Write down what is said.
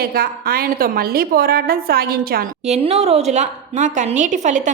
ఆయనతో మళ్ళీ పోరాటం సాగించాను. ఎన్నో రోజుల నా కన్నీటి ఫలితం.